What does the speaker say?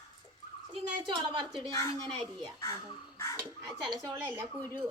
ഇങ്ങനെ ചോള പറിച്ചിട്ട് ഞാനിങ്ങനെ അരിയ. ചില ചോളയല്ല, കുരു.